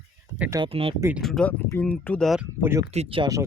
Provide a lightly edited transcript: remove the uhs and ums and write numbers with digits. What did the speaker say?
এটা আপনার পিন্টুদার প্রযুক্তির চাষ।